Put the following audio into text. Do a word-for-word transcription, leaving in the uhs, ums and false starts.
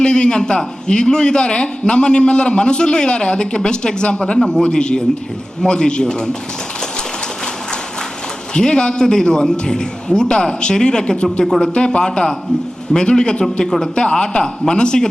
Living ಅಂತ ಈಗಲೂ ಇದ್ದಾರೆ, ನಮ್ಮ ನಿಮ್ಮೆಲ್ಲರ ಮನಸ್ಸಲ್ಲೂ ಇದ್ದಾರೆ. ಅದಕ್ಕೆ ಬೆಸ್ಟ್ ಎಕ್ಸಾಂಪಲ್ ಅನ್ನು ಮೋದಿಜಿ ಅಂತ ಹೇಳಿ, ಮೋದಿಜಿಯವರು ಅಂತ ಹೇಳಿ. ಹೇಗಾಗ್ತದೆ ಇದು ಅಂತ ಹೇಳಿ. ಊಟ ಶರೀರಕ್ಕೆ ತೃಪ್ತಿ ಕೊಡುತ್ತೆ, ಪಾಠ ಮೆದುಳಿಗೆ ತೃಪ್ತಿ ಕೊಡುತ್ತೆ, ಆಟ ಮನಸ್ಸಿಗೆ.